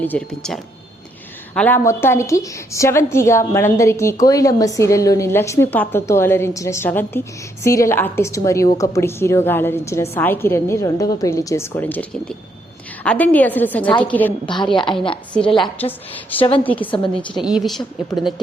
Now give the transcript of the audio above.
జరిపించారు. అలా మొత్తానికి శ్రవంతిగా మనందరికీ కోయిలమ్మ సీరియల్లోని లక్ష్మి పాత్రతో అలరించిన శ్రవంతి సీరియల్ ఆర్టిస్ట్ మరియు ఒకప్పుడు హీరోగా అలరించిన సాయి కిరణ్ని రెండవ పెళ్లి చేసుకోవడం జరిగింది. అదండి అసలు సాయి కిరణ్ భార్య అయిన సీరియల్ యాక్ట్రెస్ శ్రవంతికి సంబంధించిన ఈ విషయం. ఎప్పుడు.